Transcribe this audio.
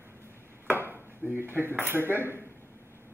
Then you take the chicken.